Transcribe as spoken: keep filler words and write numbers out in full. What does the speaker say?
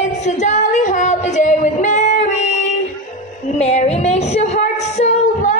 It's a jolly holiday with Mary. Mary makes your heart so light.